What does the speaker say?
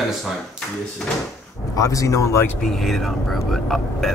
Tennis time. Yes, sir. Obviously, no one likes being hated on, bro, but